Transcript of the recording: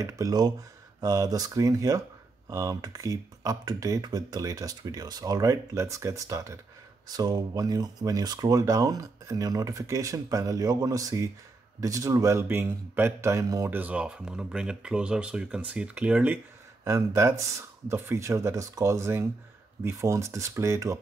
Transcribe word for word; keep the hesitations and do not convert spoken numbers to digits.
Below uh, the screen here um, to keep up to date with the latest videos. All right, let's get started. So when you when you scroll down in your notification panel, you're gonna see digital well-being bedtime mode is off. I'm gonna bring it closer so you can see it clearly, and that's the feature that is causing the phone's display to